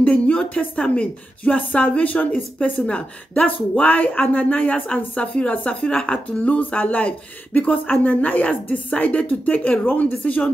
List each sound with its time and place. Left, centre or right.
0.0 s speech: left